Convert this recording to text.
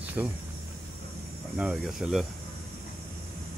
So, right now it gets a little.